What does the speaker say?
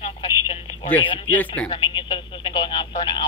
Questions for you. And I'm just confirming, you said this has been going on for an hour.